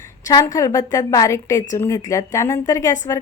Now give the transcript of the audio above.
छान खलबत्त्यात बारीक टेचून घेतल्यात. त्यानंतर गॅसवर.